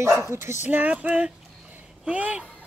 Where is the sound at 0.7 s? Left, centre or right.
Centre.